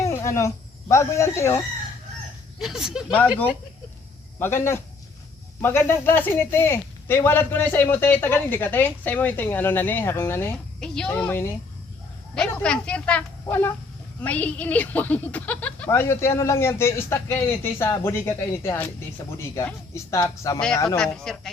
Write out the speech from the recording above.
Ano, bago yan, te, oh. Bago. Magandang, magandang klase ni te. Te, walat ko na sa imo, te. Taga digdi ka, te. Sa imo ito yung ano na ni, harong na ni. Iyo. Sa imo ini. Dai ko kan, sir, ta. Wala. May iniwan pa. Mayo, te, ano lang yan, te. Stock kay ini, te, sa bodega kay ini, te, hali, te, sa bodega. Stock sa mga ano. Tabi, sir, kay